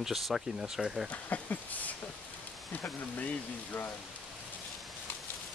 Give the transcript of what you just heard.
Just suckiness right here. He had an amazing drive.